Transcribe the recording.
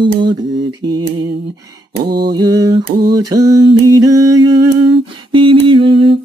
我的天，我愿活成你的愿，密密润润。